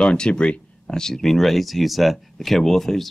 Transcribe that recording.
Lauren Tidbury, she's been raised, who's the co-author, who's